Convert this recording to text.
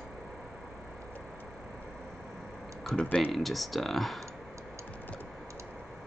Could have been just.